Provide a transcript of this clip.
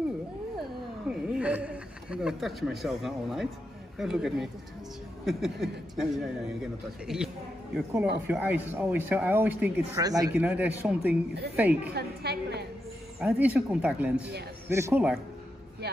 I'm gonna touch myself now all night. Don't look at me. No, you cannot touch me. Your color of your eyes is always so. I always think it's like, there's something fake. Contact lens. Ah, it is a contact lens. Yes. With a color.